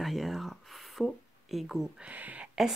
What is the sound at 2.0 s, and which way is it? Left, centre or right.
Speech, right.